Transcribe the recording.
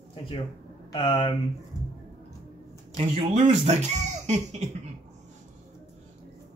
Thank you. And you lose the game!